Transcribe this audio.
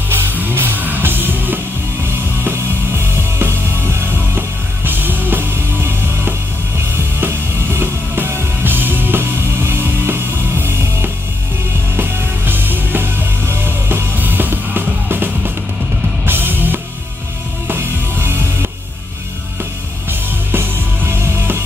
(no speech)